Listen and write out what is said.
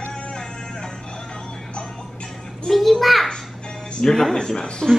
Mickey Mouse. You're not Mickey Mouse.